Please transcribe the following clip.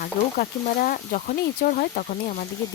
আগেও কাকিমারা যখনই এঁচড় হয় তখনই আমাদেরকে।